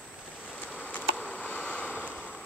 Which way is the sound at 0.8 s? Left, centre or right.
Centre.